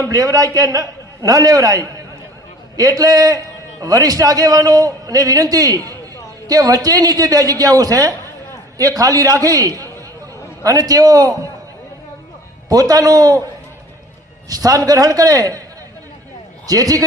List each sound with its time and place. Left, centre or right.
0.0 s a man's voice: right
12.6 s a man's voice: right
14.5 s a man's voice: right
16.6 s a man's voice: right